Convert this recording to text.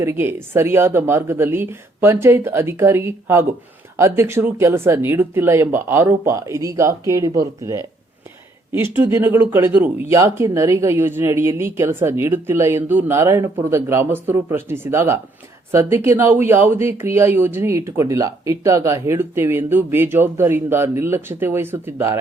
ಸರಿಯಾದ ಮಾರ್ಗದಲ್ಲಿ ಪಂಚಾಯತ್ ಅಧಿಕಾರಿ ಹಾಗೂ ಅಧ್ಯಕ್ಷರು ಕೆಲಸ ನೀಡುತ್ತಿಲ್ಲ ಎಂಬ ಆರೋಪ ಇದೀಗ ಕೇಳಿಬರುತ್ತಿದೆ. ಇಷ್ಟು ದಿನಗಳು ಕಳೆದರೂ ಯಾಕೆ ನರೇಗಾ ಯೋಜನೆ ಅಡಿಯಲ್ಲಿ ಕೆಲಸ ನೀಡುತ್ತಿಲ್ಲ ಎಂದು ನಾರಾಯಣಪುರದ ಗ್ರಾಮಸ್ಥರು ಪ್ರಶ್ನಿಸಿದಾಗ, ಸದ್ಯಕ್ಕೆ ನಾವು ಯಾವುದೇ ಕ್ರಿಯಾ ಯೋಜನೆ ಇಟ್ಟುಕೊಂಡಿಲ್ಲ, ಇಟ್ಟಾಗ ಹೇಳುತ್ತೇವೆ ಎಂದು ಬೇಜವಾಬ್ದಾರಿಯಿಂದ ನಿರ್ಲಕ್ಷ್ಯತೆ ವಹಿಸುತ್ತಿದ್ದಾರೆ.